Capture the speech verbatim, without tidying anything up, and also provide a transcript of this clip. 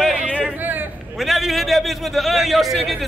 You hear me? Whenever you hit that bitch with the uh, your shit get the.